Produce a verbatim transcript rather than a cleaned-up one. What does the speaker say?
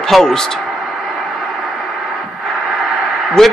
Post. Whip.